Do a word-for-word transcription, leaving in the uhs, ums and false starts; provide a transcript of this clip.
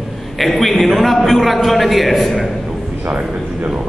E quindi non ha più ragione di essere. È ufficiale anche Giulianova.